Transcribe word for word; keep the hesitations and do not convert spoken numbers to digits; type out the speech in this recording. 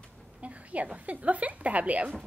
En sked, vad fint, vad fint det här blev.